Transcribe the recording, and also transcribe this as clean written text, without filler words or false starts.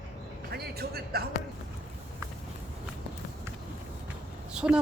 아니 저기 나무. 소나무.